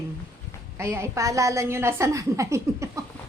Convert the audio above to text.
Kaya ipaalala nyo na sa nanay nyo.